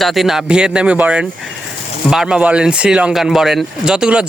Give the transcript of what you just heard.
জাতি না, ভিয়েতনামি বলেন, বার্মা বলেন, শ্রীলঙ্কান বলেন, যতগুলো।